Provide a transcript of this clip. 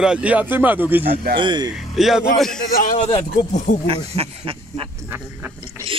Yath imadho gi ji. Yath. Yath kopogo.